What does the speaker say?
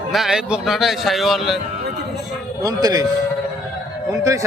না, এই বকনাটা সাইওয়াল 29। 29।